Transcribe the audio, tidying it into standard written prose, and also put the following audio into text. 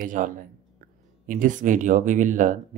Online. In this video, we will learn